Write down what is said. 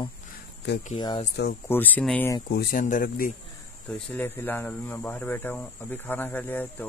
क्योंकि आज तो कुर्सी नहीं है, कुर्सी अंदर रख दी, तो इसलिए फिलहाल अभी मैं बाहर बैठा हूँ। अभी खाना खा लिया है तो।